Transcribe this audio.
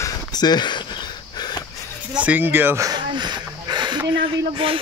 Single. Hindi na available.